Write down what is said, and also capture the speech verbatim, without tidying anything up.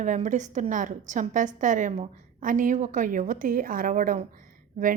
వెంబడిస్తున్నారు, చంపేస్తారేమో అని ఒక యువతి అరవడం.